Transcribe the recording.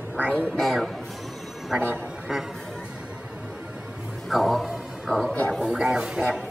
Váy đều và đẹp ha. Cổ kẹo cũng đều đẹp.